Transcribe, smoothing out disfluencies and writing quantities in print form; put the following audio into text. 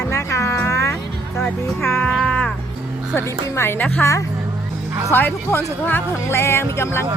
นะคะ สวัสดีค่ะ สวัสดีปีใหม่นะคะ ขอให้ทุกคนสุขภาพแข็งแรง มีกำลัง